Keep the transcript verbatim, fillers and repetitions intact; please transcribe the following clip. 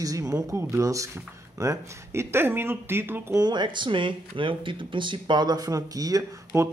e Mon Krudansky, né? E termina o título com o X-Men, né? O título principal da franquia.